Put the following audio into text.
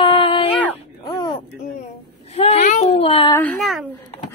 Hi, Puwa.